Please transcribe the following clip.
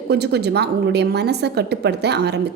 கொஞ்சம் கொஞ்சமாக உங்களுடைய மனசை கட்டுப்படுத்த ஆரம்பிச்சு.